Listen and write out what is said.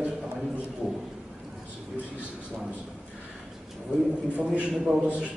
Anonymous blog. So you see 6 lines. The information about